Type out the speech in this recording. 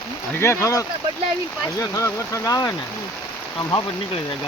હજે થોડોક બદલાવી પાછી. હજે થોડોક વરસાદ આવે ને આમ હાપટ નીકળી જાય.